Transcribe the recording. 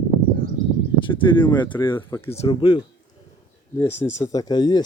4 метри я поки зробив. Лестниця така є.